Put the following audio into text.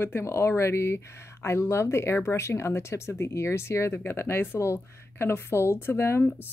With him already. I love the airbrushing on the tips of the ears here. They've got that nice little kind of fold to them.